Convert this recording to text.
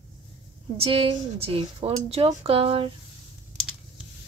J, J for joker.